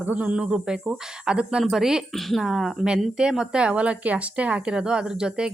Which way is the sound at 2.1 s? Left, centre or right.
Centre.